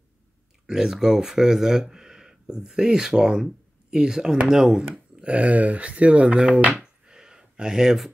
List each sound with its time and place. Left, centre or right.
0.7 s speech: centre
5.2 s speech: right
6.8 s a sound: centre